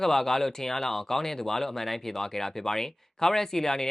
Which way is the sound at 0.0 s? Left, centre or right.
Centre.